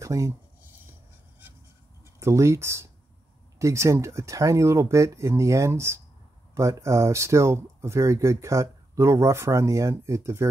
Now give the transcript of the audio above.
Clean. The Leitz digs in a tiny little bit in the ends, but still a very good cut. A little rougher on the end at the very